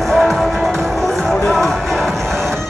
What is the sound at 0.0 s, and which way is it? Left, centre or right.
Music, centre.